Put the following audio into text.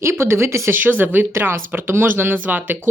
І подивитися, що за вид транспорту. Можна назвати.